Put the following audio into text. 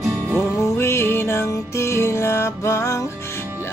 Umuwi ng tila bang.